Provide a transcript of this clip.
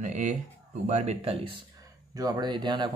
અને એ ટુ બાર 42. જો આપણે ધ્યાન રાખવાનું.